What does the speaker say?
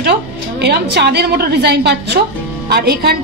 এরকম চাঁদের মতো ডিজাইন পাচ্ছ। আর এখান।